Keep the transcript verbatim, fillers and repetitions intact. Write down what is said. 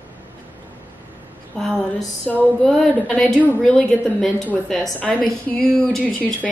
Wow, that is so good. And I do really get the mint with this. I'm a huge, huge, huge fan.